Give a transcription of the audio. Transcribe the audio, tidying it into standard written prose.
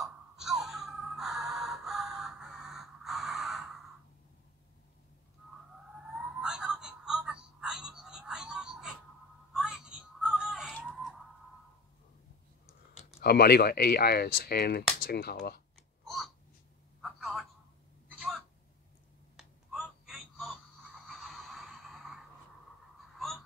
咁啊，呢個係 AI 嘅聲效啦。